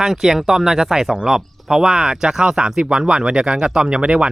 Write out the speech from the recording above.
ข้างเคียงต้อมน่าจะใส่2รอบ เพราะว่าจะเข้า 30 วันหว่านวันเดียวกันกับต้อมยังไม่ได้หว่าน